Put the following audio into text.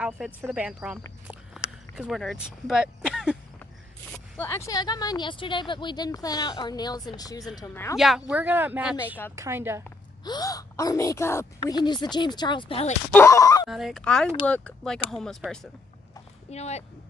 Outfits for the band prom because we're nerds, but well, actually, I got mine yesterday, but we didn't plan out our nails and shoes until now. Yeah, we're gonna match and makeup. Kinda. Our makeup! We can use the James Charles palette. I look like a homeless person. You know what?